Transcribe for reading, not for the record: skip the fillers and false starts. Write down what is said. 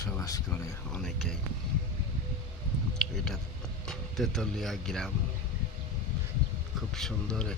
বসবাস করে অনেকেই। এটা তেতুলিয়া গ্রাম, খুব সুন্দর।